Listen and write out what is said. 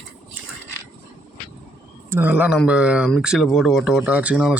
இதெல்லாம் நம்ம மிக்சியில் போட்டு ஓட்ட ஓட்ட அரைச்சிங்கன்னா.